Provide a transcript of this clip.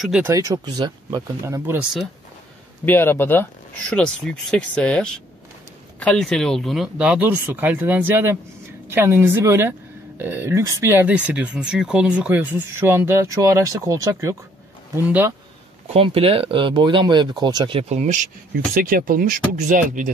Şu detayı çok güzel. Bakın yani burası bir arabada şurası yüksekse eğer kaliteli olduğunu, daha doğrusu kaliteden ziyade kendinizi böyle lüks bir yerde hissediyorsunuz. Çünkü kolunuzu koyuyorsunuz. Şu anda çoğu araçta kolçak yok. Bunda komple boydan boya bir kolçak yapılmış. Yüksek yapılmış. Bu güzel bir detay.